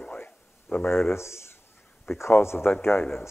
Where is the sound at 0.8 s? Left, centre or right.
Left.